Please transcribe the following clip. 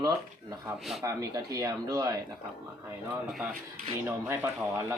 รสนะครับ แล้วก็มีกระเทียมด้วยนะครับ มาให้เนาะแล้วก็มีนมให้ป้าถอนแล้ว